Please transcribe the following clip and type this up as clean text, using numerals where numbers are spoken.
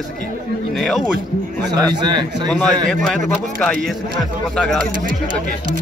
Esse aqui. E nem é o último. Mas quando nós entra, nós entra pra buscar. E esse aqui vai ser consagrado, esse título aqui.